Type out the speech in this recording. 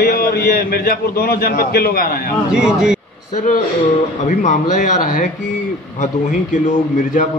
और ये मिर्जापुर दोनों जनपद के लोग आ रहे हैं। जी जी सर, अभी मामला ये आ रहा है कि भदोही के लोग, मिर्जापुर।